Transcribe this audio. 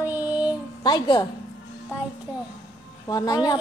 Tiger. Tiger. Warnanya.